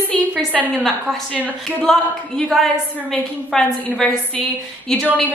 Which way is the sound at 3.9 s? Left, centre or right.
Centre.